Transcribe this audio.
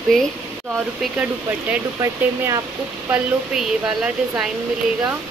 100 रुपये का दुपट्टा है। दुपट्टे में आपको पल्लों पे ये वाला डिज़ाइन मिलेगा।